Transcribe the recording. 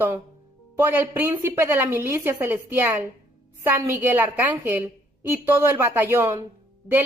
Por el príncipe de la milicia celestial, San Miguel Arcángel, y todo el batallón del